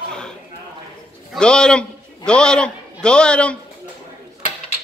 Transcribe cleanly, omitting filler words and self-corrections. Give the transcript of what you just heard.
Go at him. Go at him. Go at him.